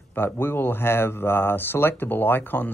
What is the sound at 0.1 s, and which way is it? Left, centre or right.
Speech, left.